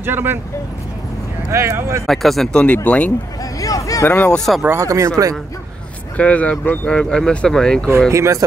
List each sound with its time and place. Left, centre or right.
0.0 s speech: right
1.5 s speech: right
2.0 s speech: centre
2.5 s speech: left
3.5 s a sound: left
4.0 s speech: left
4.7 s speech: right
6.1 s speech: centre
6.9 s speech: centre
8.1 s speech: right